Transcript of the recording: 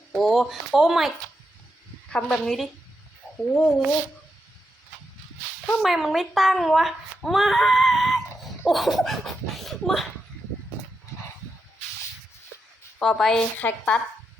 โอ้โอ้ไม่ ทำแบบนี้ดิ โอ้โห ทำไมมันไม่ตั้งวะ มา โอ้ มา ต่อไปแคคตัส